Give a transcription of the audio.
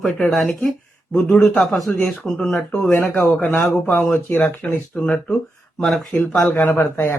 పెట్టడానికి బుద్ధుడు తపస్సు చేసుకుంటున్నట్టు, వెనక ఒక నాగుపాము వచ్చి రక్షణ ఇస్తున్నట్టు మనకు శిల్పాలు కనబడతాయి.